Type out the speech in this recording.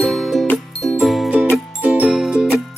(no speech)